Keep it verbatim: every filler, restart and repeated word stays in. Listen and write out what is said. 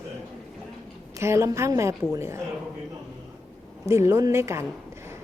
แค่ลำพังแม่ปูเนี่ย ดิ้นรนในการ